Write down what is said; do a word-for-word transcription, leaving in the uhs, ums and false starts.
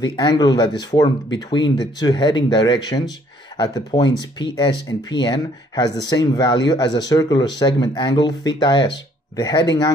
The angle that is formed between the two heading directions at the points P S and P N has the same value as the circular segment angle theta S. The heading angle